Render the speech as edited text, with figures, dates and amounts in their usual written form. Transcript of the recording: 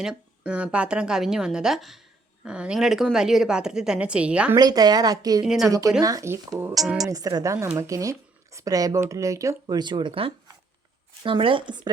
പാത്രം കവിഞ്ഞു വന്നത്. നിങ്ങളെടുക്കുമ്പോൾ വലിയൊരു പാത്രത്തിൽ തന്നെ ചെയ്യുക. നമ്മൾ ഈ തയ്യാറാക്കി ഇനി നമുക്കൊരു ഈ മിശ്രിതം നമുക്കിനി സ്പ്രേ ബോട്ടിലേക്ക് ഒഴിച്ചു കൊടുക്കാം. നമ്മൾ സ്പ്രേ